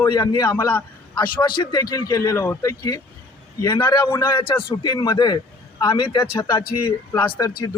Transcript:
यांनी आम्हाला आश्वासित देखील केलेलं होतं की येणाऱ्या उन्हाळ्याच्या सुट्टींमध्ये आम्ही त्या छताची प्लास्टरची.